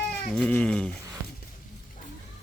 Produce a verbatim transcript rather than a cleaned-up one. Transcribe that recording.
นี่